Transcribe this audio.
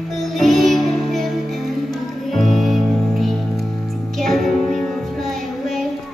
Believe in him and believe in me. Together we will fly away.